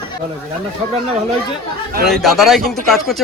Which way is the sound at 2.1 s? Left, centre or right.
Centre.